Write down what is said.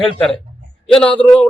ಹೇಳ್ತಾರೆ. ಏನಾದರೂ.